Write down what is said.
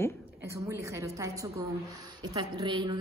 Eso es muy ligero, está hecho con... Está relleno.